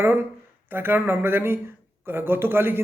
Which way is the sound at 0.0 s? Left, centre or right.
Right.